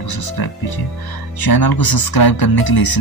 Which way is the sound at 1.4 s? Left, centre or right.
Left.